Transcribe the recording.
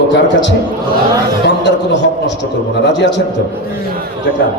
কার কাছে? বান্দার কোনো হক নষ্ট করবো না। রাজি আছেন তো? এটা কার?